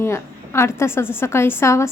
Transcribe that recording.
8 तासाचं सकाळी 6 वाजता.